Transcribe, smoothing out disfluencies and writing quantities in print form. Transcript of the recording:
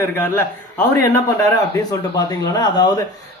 இருக்காருல்ல, அவரு என்ன பண்றாரு அப்படின்னு சொல்லிட்டு பாத்தீங்கன்னா, அதாவது